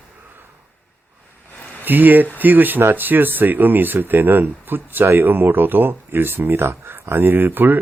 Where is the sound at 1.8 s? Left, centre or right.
Right.